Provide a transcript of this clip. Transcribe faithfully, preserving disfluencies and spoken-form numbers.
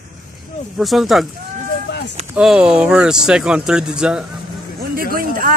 First one tag. Oh, first, second, third. Hindi going.